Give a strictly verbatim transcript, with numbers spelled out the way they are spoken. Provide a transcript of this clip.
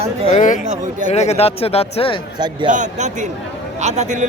এ- এটাকে দাচ্ছে দাচ্ছে? দাঁতিল আর দাঁতিল।